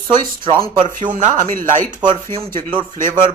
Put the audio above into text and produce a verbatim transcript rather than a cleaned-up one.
অবশ্যই strong perfume না, আমি লাইট পারফিউম যেগুলোর ফ্লেভার।